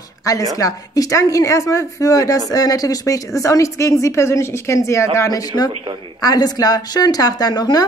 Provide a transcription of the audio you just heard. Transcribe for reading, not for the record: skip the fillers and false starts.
Alles klar. Ich danke Ihnen erstmal für das nette Gespräch. Es ist auch nichts gegen Sie persönlich, ich kenne Sie ja gar nicht, ne? Verstanden. Alles klar. Schönen Tag dann noch, ne?